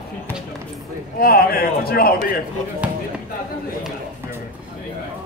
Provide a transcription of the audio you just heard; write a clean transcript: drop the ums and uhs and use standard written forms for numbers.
哇，哎，这句话好听哎。